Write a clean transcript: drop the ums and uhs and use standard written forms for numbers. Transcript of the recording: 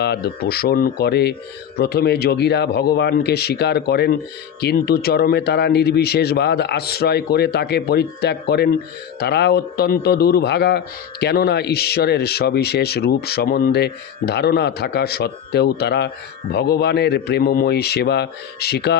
পোষণ করে। প্রথমে যোগীরা ভগবানকে স্বীকার করেন, কিন্তু চরমে তারা নির্বিশেষবাদ আশ্রয় করে তাকে পরিত্যাগ করেন। তারা অত্যন্ত দুর্ভাগা, কেননা ঈশ্বরের সবিশেষ রূপ সম্বন্ধে ধারণা থাকা সত্ত্বেও তারা ভগবানের প্রেমময়ী সেবা স্বীকার।